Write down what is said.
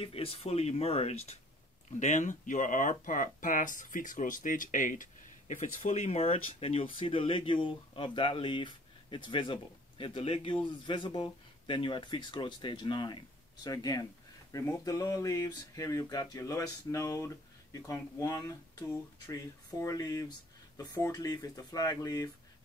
Is fully merged, then you are past fixed growth stage 8. If it's fully merged, then you'll see the ligule of that leaf, it's visible. If the ligule is visible, then you're at fixed growth stage 9. So again, remove the lower leaves. Here you've got your lowest node. You count 1, 2, 3, 4 leaves. The fourth leaf is the flag leaf.